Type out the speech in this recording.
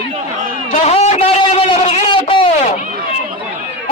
జోహార్ మారేడుమిల్లి అమరవీరులకు.